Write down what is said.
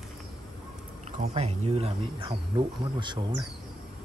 Có vẻ như là bị hỏng nụ mất một số này.